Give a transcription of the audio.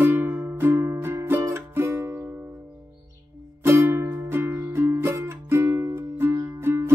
(no speech)